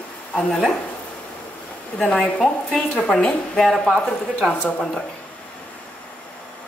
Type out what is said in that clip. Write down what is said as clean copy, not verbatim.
அதனால் இதை நான் இப்போ ஃபில்ட்ரு பண்ணி வேறு பாத்திரத்துக்கு ட்ரான்ஸ்ஃபர் பண்ணுறேன்.